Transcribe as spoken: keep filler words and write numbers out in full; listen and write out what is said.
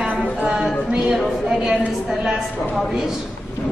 Uh, the Mayor of Eger, Mister László Habis.